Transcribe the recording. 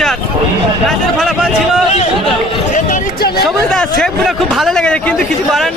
ম্যাচের ফলাফল ছিল সবুজ দা সেভগুলো খুব ভালো লেগেছে, কিন্তু কিছু করার।